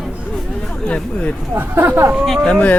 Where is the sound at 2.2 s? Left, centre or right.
Centre.